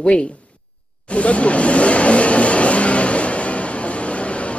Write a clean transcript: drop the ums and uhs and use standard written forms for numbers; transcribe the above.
Way.